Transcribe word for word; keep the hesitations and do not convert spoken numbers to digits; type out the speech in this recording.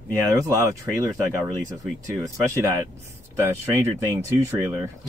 Yeah, there was a lot of trailers that got released this week too, especially that, that Stranger Things two trailer.